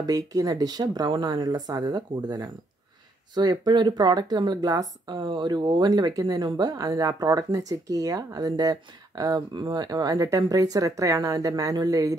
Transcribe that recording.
Bake ചെയ്യുന്ന dish brown ആകാനുള്ള സാധ്യത കൂടുതലാണ്. സോ എപ്പോഴും ഒരു പ്രോഡക്റ്റ് നമ്മൾ ഗ്ലാസ് ഒരു ഓവനിൽ വെക്കുന്നതിന് മുമ്പ് അതിന്റെ ആ പ്രോഡക്റ്റിനെ ചെക്ക് ചെയ്യുക. അതിന്റെ ടെമ്പറേച്ചർ എത്രയാണ് അതിന്റെ മാനുവലിൽ എഴുതി.